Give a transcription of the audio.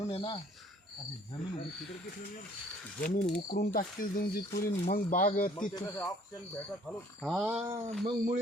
आहे ना, अशी जमीन उकरून टाकते तुमची पुरी, मग बाग तिथं. ऑक्सिजन भेटा खालून. हा, मग मुळे.